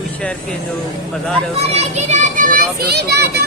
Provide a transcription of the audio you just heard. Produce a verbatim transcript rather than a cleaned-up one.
शहर के जो बाज़ार है उसमें, और आप दोस्तों को।